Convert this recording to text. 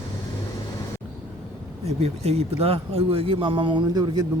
애기, 애기 이쁘다. 아이고, 애기 맘마 먹는데 왜 이렇게 눈.